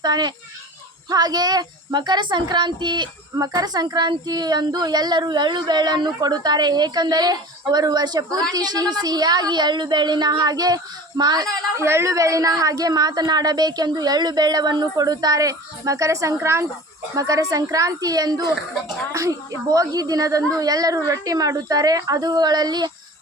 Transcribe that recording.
ಹಾಗೆಯೇ ಮಕರ ಸಂಕ್ರಾಂತಿಯಂದು ಎಲ್ಲರೂ ಎಳ್ಳು ಬೆಲ್ಲವನ್ನು ಕೊಡುತ್ತಾರೆ. ಏಕೆಂದರೆ ಅವರು ವರ್ಷ ಪೂರ್ತಿ ಸಿಹಿ ಸಿಹಿಯಾಗಿ ಎಳ್ಳು ಬೆಳ್ಳಿನ ಹಾಗೆ ಮಾತನಾಡಬೇಕೆಂದು ಎಳ್ಳು ಬೆಲ್ಲವನ್ನು ಕೊಡುತ್ತಾರೆ. ಮಕರ ಸಂಕ್ರಾಂತಿಯಂದು ಭೋಗಿ ದಿನದಂದು ಎಲ್ಲರೂ ರೊಟ್ಟಿ ಮಾಡುತ್ತಾರೆ. ಅವುಗಳಲ್ಲಿ.